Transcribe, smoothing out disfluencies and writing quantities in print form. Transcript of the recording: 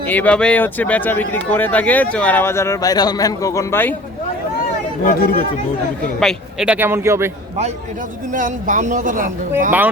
এইভাবেই হচ্ছে বেচা বিক্রি করে থাকে চৌয়ারা বাজারের ভাইরাল ম্যান খোকন ভাই। ভাই, এটা কেমন কি হবে? ভাই, এটা যদি নেন 52,000 রান।